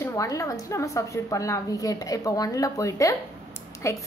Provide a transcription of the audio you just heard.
ஒன்ல வந்துட்டு நம்ம சப்ஸ்டியூட் பண்ணலாம். We get இப்போ ஒன்ல போயிட்டு எக்ஸ்.